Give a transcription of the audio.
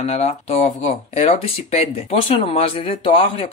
το αυγό. Ερώτηση 5. Πώς ονομάζεται το άγριο